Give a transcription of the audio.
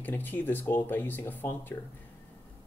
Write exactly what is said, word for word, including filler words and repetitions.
We can achieve this goal by using a functor.